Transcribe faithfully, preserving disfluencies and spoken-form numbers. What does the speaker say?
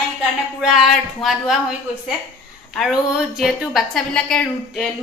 সেইকাৰণে পূৰা ধোঁৱা ধোঁৱা হৈ গৈছে। আৰু যিহেতু বাচ্ছাবিলাকে।